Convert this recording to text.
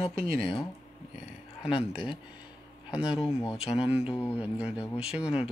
하나뿐이네요. 예, 하나인데 하나로 뭐 전원도 연결되고 시그널도.